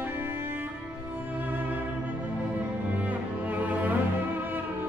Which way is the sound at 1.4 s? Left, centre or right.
Right.